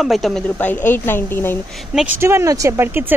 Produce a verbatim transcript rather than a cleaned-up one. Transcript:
తొంభై తొమ్మిది రూపాయలు, eight ninety nine. Next one వచ్చేప్పటికి.